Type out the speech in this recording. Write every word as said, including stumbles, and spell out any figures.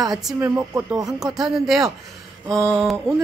아침을 먹고 또 한 컷 하는데요. 어, 오늘.